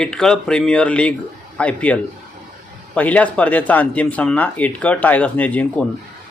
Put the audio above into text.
Itkal premier league IPL पहिल्या स्पर्धेचा अंतिम सामना इटकळ टायगर्सने जिंकून.